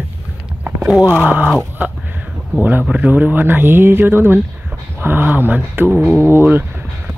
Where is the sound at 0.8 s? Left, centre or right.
Centre.